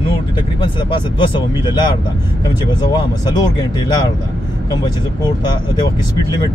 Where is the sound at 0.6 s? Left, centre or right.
Centre.